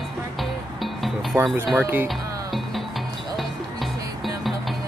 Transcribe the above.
For the farmers market. We always appreciate them helping.